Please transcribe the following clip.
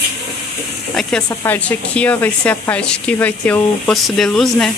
Aqui essa parte aqui, ó, vai ser a parte que vai ter o posto de luz, né?